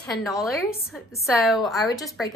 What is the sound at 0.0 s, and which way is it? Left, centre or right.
A woman's voice, centre.